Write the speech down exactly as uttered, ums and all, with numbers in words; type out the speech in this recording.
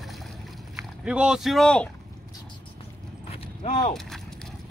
Hugo Siro. No.